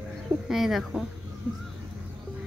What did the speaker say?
এই দেখো।